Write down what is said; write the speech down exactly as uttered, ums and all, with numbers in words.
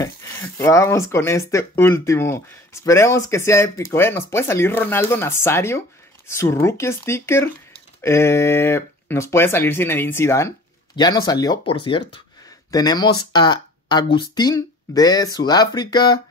Vamos con este último. Esperemos que sea épico, ¿eh? Nos puede salir Ronaldo Nazario, su rookie sticker. Eh, nos puede salir Zinedine Zidane. Ya nos salió, por cierto. Tenemos a Agustín de Sudáfrica.